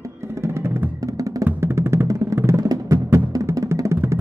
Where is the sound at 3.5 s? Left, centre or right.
Right.